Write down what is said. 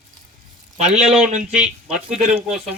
పల్లెలో నుంచి బతుకు తెరువు కోసం.